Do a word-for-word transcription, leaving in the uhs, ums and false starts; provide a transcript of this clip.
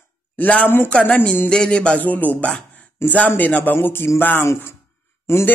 Lamuka na mindele bazoloba Nzambe na bango Kimbangu. Mundele.